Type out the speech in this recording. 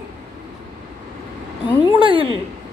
மூளையில்.